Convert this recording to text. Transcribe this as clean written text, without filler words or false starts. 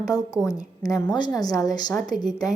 Балконі. Не можна залишати дітей.